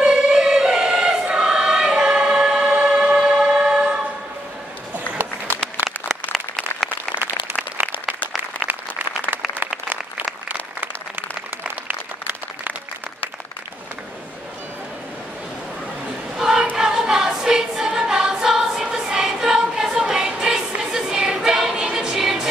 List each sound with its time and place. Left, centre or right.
0.0 s choir: centre
4.9 s applause: right
6.3 s applause: centre
9.8 s applause: right
16.3 s choir: centre